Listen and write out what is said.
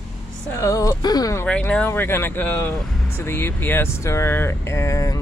So right now we're gonna go to the UPS store and